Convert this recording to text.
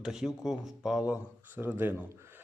Дахівку впало всередину.